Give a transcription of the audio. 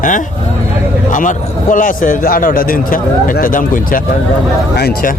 হ্যাঁ, আমার কলা আছে 18টা দিনছা, একটা দাম কইছা আনছা।